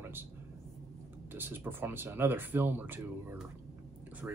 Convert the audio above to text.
Does his performance in another film or two or three.